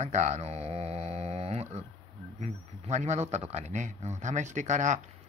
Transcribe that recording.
なんか不安に惑ったとかでね、試してから、